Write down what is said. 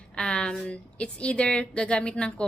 It's either gagamit ng